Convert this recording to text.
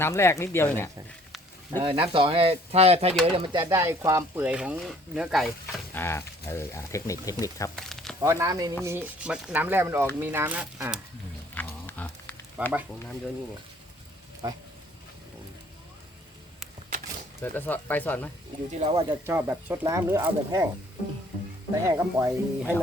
น้ำแรกนิดเดียวเองเนี่ย เออน้ำสองเนี่ยถ้าเยอะเนี่ยมันจะได้ความเปื่อยของเนื้อไก่ เออเทคนิคครับ เพราะน้ำในนี้มีมันน้ำแรกมันออกมีน้ำนะ อ๋ออ่ะ ไปไป น้ำเยอะนี่ไง ไป เสร็จแล้วไปสอนไหม อยู่ที่เราว่าจะชอบแบบซดน้ำหรือเอาแบบแห้งแต่แห้งก็ปล่อยให้